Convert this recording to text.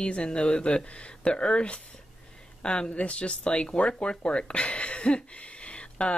And the earth. It's just like work, work, work.